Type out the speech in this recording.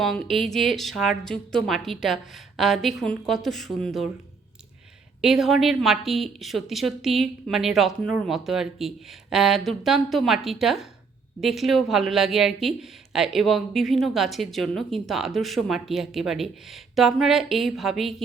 এবং এই যে সারযুক্ত মাটিটা দেখুন কত সুন্দর। এ ধরনের মাটি সত্যি সত্যি মানে রত্নর মতো আর কি। দুর্দান্ত মাটিটা দেখলেও ভালো লাগে আর কি, এবং বিভিন্ন গাছের জন্য কিন্তু আদর্শ মাটি একেবারে। তো আপনারা এইভাবেই।